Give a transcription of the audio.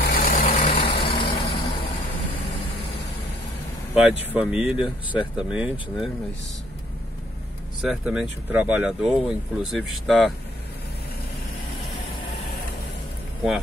Pai de família, certamente, né? Mas certamente um trabalhador, inclusive está com a